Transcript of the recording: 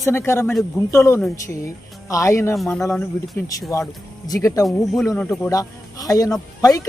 నాశనకరమైన గుంటలో నుంచి ఆయన మనలను విడిపించేవాడు. జిగట ఊబులో నుండి కూడా ఆయన పైకి.